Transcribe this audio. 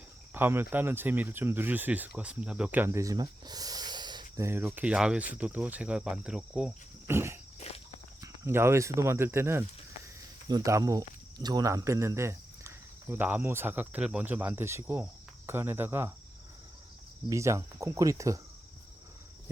밤을 따는 재미를 좀 누릴 수 있을 것 같습니다. 몇 개 안 되지만. 네, 이렇게 야외 수도도 제가 만들었고, 야외 수도 만들 때는 이 나무 저거는 안 뺐는데 이 나무 사각틀을 먼저 만드시고 그 안에다가 미장 콘크리트.